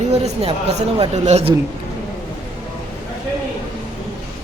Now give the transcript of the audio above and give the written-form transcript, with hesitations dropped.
Snap कसं ना पाठवलं अजून?